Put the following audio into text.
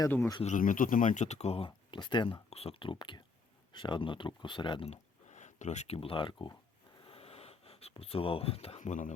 Я думаю, що зрозуміло. Тут немає нічого такого. Пластина, кусок трубки. Ще одна трубка всередину. Трошки болгарку спрацював, так воно не.